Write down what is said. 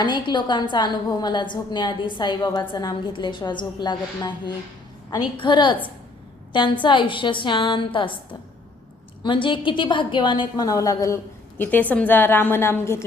अनेक लोकांचा अनुभव, मला झोपण्याआधी साईबाबाचं नाम घेतल्याशिवाय झोप लागत नाही आणि खरंच त्यांचं आयुष्य शांत असतं. म्हणजे किती भाग्यवान आहेत म्हणावं लागेल की ते समजा रामनाम घेतले.